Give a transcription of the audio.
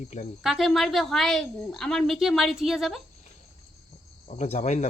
কি প্ল্যান? কাকে মারবে? হয় আমার মেয়েকে মারি থুয়ে যাবে। আপনার জামাইয়ের নাম?